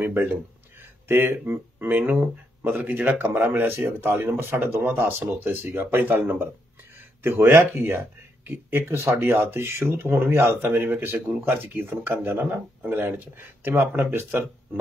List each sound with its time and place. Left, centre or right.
0.0 s speech: right
7.5 s speech: right